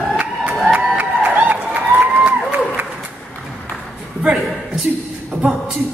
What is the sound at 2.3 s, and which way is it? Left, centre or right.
Applause, right.